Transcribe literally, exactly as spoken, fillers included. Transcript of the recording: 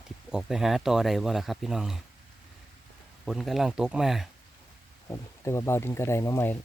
ที่ออกไปหาต่อได้บ่ล่ะครับพี่น้อง ฝนกำลังตกมา แต่ว่าบ่าวดินก็ได้หน่อไม้